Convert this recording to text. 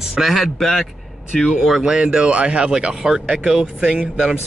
When I head back to Orlando, I have like a heart echo thing that I'm